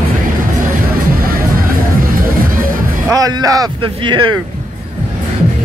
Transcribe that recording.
I love the view.